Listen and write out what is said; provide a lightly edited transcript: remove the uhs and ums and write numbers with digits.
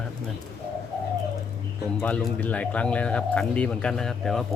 ครับนะ ผมว่าลงดินหลายครั้งแล้วนะครับ ขันดีเหมือนกันนะครับ แต่ว่าผม